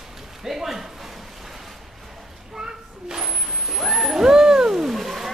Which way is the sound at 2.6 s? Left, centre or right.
Right.